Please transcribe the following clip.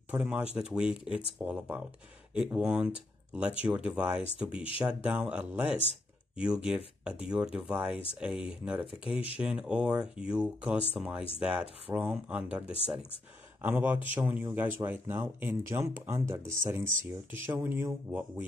Pretty much the tweak it's all about. It won't let your device to be shut down unless you give your device a notification or you customize that from under the settings. I'm about to show you guys right now and jump under the settings here to showing you what we